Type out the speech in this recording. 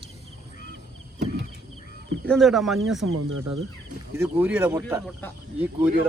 ഇതെന്ത് കേട്ടാ മഞ്ഞ സംഭവം എന്ത് കേട്ടോ അത്? ഇത് കൂരിയുടെ മുട്ട. ഈ കൂരിയുടെ.